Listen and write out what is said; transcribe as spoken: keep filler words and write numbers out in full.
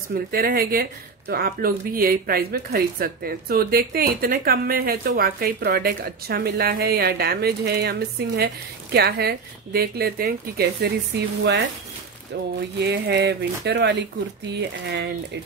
मिलते रहेंगे, तो आप लोग भी यही प्राइस में खरीद सकते हैं। तो देखते हैं इतने कम में है तो वाकई प्रोडक्ट अच्छा मिला है या डैमेज है या मिसिंग है, क्या है, देख लेते हैं कि कैसे रिसीव हुआ है। तो ये है विंटर वाली कुर्ती एंड it.